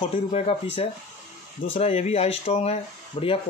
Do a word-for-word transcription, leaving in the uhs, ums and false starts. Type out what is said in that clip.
Forty रुपये का piece है। दूसरा ये भी आई स्ट्रॉन्ग है, बढ़िया।